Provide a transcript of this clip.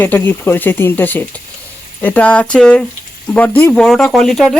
এটা গিফট করেছে, তিনটে সেট। এটা আছে বড়দি, বড়টা ক লিটার?